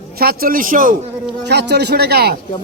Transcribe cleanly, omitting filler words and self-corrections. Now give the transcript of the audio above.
4700, 4700 টাকা।